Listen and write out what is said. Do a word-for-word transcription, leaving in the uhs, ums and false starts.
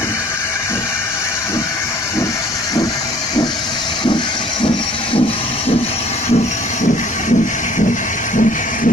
(no speech)